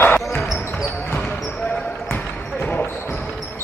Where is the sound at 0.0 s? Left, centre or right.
Left.